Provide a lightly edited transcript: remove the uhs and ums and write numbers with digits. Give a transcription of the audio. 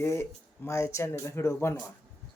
हे माझ्या चॅनलला व्हिडिओ बनवा.